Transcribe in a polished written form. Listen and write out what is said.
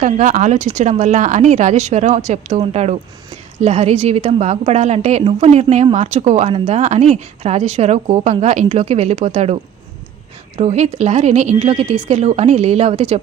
ఆలోచించడం వల్ల అని రాజేశ్వరరావు చెప్తూ ఉంటాడు. లహరి జీవితం బాగుపడాలంటే నువ్వు నిర్ణయం మార్చుకో ఆనంద అని రాజేశ్వరరావు కోపంగా ఇంట్లోకి వెళ్ళిపోతాడు. రోహిత్, లహరిని ఇంట్లోకి తీసుకెళ్ళు అని లీలావతి.